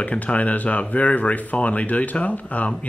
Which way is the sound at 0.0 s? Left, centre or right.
Left.